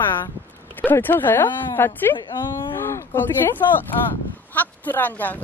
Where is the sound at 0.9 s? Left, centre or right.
Left.